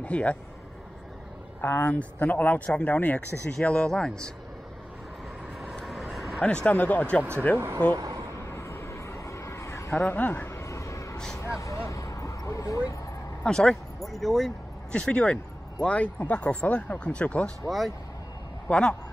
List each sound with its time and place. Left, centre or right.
0.0 s speech: centre
1.6 s speech: centre
5.6 s vehicle: centre
6.4 s speech: centre
7.9 s speech: right
8.5 s vehicle: left
9.9 s a sound: left
11.3 s vehicle: left
13.4 s speech: centre
14.9 s speech: centre
17.6 s speech: centre
18.7 s speech: centre